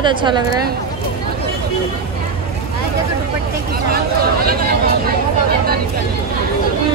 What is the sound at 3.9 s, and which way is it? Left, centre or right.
Speech, right.